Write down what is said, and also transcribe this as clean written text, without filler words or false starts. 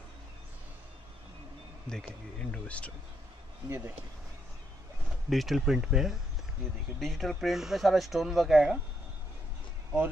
देखिए, Indo western. ये देखिए, डिजिटल प्रिंट पे है। ये देखिए, डिजिटल प्रिंट में सारा स्टोन वर्क आएगा। और।